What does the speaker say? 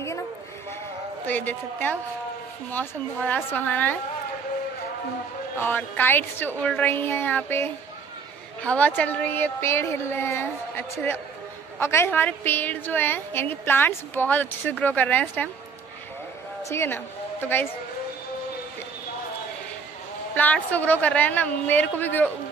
ठीक है ना। तो ये देख सकते हैं आप, मौसम बहुत सुहाना है और काइट्स जो उड़ रही हैं यहाँ पे, हवा चल रही है, पेड़ हिल रहे हैं अच्छे से। और गाइस हमारे पेड़ जो हैं यानी कि प्लांट्स बहुत अच्छे से ग्रो कर रहे हैं इस टाइम, ठीक है ना। तो गाइस प्लांट्स तो ग्रो कर रहे हैं ना, मेरे को भी